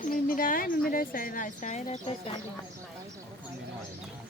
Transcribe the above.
มันไม่ได้ มันไม่ได้ใส่หลายไซส์ ได้แต่ไซส์เดียว หน่อยๆ นะ